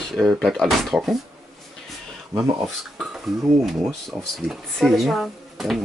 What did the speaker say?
Bleibt alles trocken. Und wenn man aufs Klo muss, aufs WC, dann